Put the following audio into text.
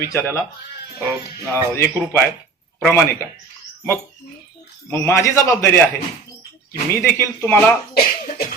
विचाराला एकरूप आहे, प्रामाणिक आहे. मग मग माझी जबाबदारी आहे की मी देखील तुम्हाला.